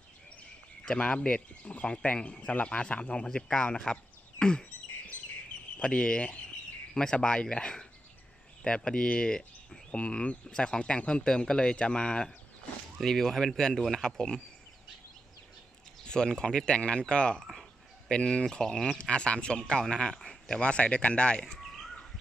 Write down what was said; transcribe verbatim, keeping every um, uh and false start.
จะมาอัปเดตของแต่งสำหรับ อาร์ สาม สองพันสิบเก้า นะครับ พอดี ไม่สบายอีกแล้ว แต่พอดีผมใส่ของแต่งเพิ่มเติมก็เลยจะมา รีวิวให้เพื่อนๆดูนะครับผม ส่วนของที่แต่งนั้นก็ เป็นของ อาร์ สาม โฉมเก่านะฮะ แต่ว่าใส่ด้วยกันได้